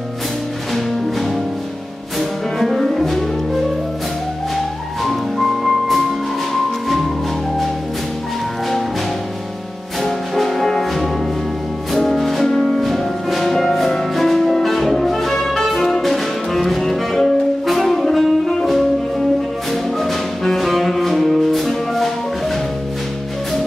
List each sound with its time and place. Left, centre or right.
2.1 s music: centre
5.0 s music: centre
10.0 s music: centre